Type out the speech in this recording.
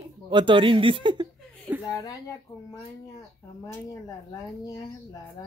Otorín dice. La araña con maña, amaña la araña, la araña.